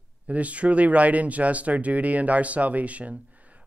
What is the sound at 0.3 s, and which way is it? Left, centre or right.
Speech, right.